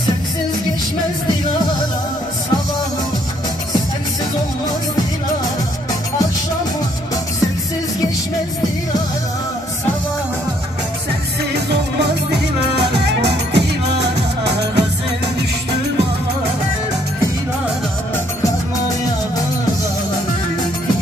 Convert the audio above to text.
Sensiz geçmez Dilara sabahım, sensiz olmaz Dilara akşamı, sensiz geçmez Dilara sabahım, sensiz olmaz Dilara. Dilara gazel düştü bana, Dilara karlar yağdı.